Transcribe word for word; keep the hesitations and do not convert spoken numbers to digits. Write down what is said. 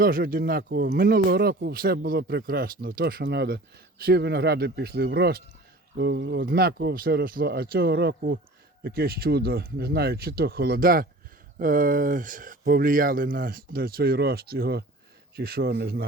Теж однаково. Минулого року все було прекрасно, то, що треба. Всі виногради пішли в рост, однаково все росло, а цього року якесь чудо. Не знаю, чи то холода е, повлияли на, на цей рост його, чи що, не знаю.